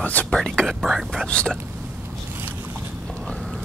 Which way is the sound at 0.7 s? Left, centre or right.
Centre.